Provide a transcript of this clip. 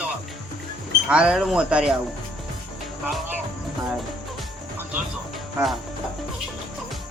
હા, હેડો, હું અત્યારે આવું. હા. હા.